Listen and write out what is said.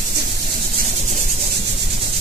(no speech)